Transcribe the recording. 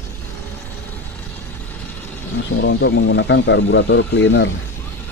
Langsung rontok menggunakan karburator cleaner.